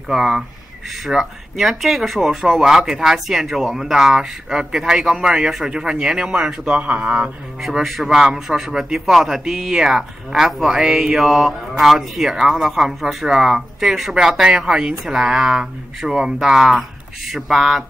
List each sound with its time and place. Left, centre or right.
0.1 s speech: centre
1.0 s speech: centre
6.7 s speech: right
7.8 s speech: centre